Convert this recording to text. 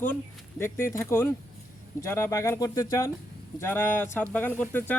দেখতেই থাকুন। যারা বাগান করতে চান, যারা ছাদ বাগান করতে চান।